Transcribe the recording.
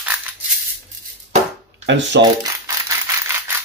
And salt.